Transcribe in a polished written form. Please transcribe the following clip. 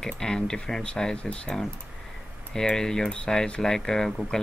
and different size is 7. Here is your size, like Google.